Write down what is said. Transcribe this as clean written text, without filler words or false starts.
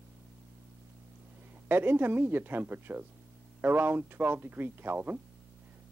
At intermediate temperatures, around 12 degrees Kelvin,